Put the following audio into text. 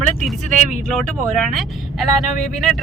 നമ്മൾ തിരിച്ചതേ വീട്ടിലോട്ട് പോരാണ്. എലാനോ ബേബീനെ.